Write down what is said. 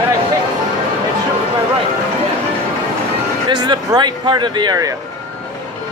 And I pick and shoot with my right. This is the bright part of the area.